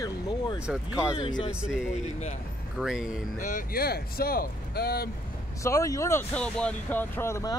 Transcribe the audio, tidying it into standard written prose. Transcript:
Lord, So it's causing you to see green. Yeah, so, sorry you're not colorblind, you can't try them out.